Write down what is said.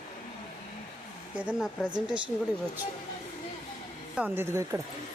ఏదన్నా ప్రజెంటేషన్ కూడా ఇవ్వచ్చు. ఉంది ఇదిగో ఇక్కడ.